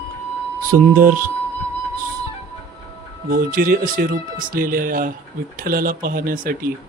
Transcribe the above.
सुंदर गोजिरे असे रूप असलेल्या या विठ्ठलाला पाहण्यासाठी.